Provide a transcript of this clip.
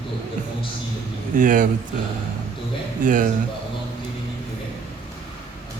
Untuk berkongsi lebih. Ya, betul. Betul kan? Ya. Sebab orang keliling kita kan.